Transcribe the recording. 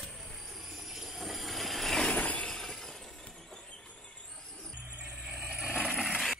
(no speech)